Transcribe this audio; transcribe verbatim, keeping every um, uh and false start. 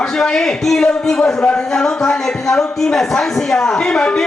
ရှိပါရင် တီးလုံးတီးခွက်ဆိုတာတညာလုံးခိုင်းလေတညာလုံးတီးမဲ့ဆိုင်းဆရာ တီးမယ်တီး။